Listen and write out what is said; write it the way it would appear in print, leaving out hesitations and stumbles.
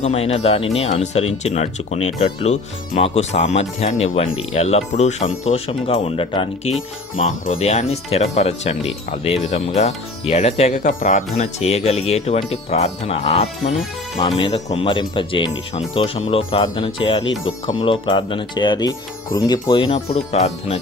మైన దానినే అనుసరించి నడుచుకునేటట్లు మాకు సామర్థ్యాన్ని ఇవ్వండి. ఎల్లప్పుడూ సంతోషంగా ఉండటానికి మా హృదయాన్ని స్థిరపరచండి. అదేవిధంగా ఎడతెగక ప్రార్థన చేయగలిగేటువంటి ప్రార్థన ఆత్మను మా మీద కుమ్మరింపజేయండి. సంతోషంలో ప్రార్థన చేయాలి, దుఃఖంలో ప్రార్థన చేయాలి, కృంగిపోయినప్పుడు ప్రార్థన.